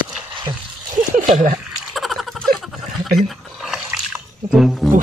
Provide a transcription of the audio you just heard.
Wala. Ayun. Ito.